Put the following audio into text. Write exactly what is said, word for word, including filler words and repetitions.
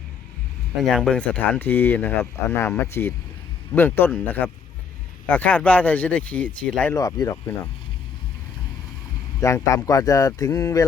มาย่างเบิ่งสถานที่นะครับ เอาน้ำมาฉีด เบื้องต้นนะครับ ก็คาดว่าจะได้ฉีดฉีดหลายรอบอยู่ดอกพี่น้อง อย่างต่ำกว่าจะถึงเวลา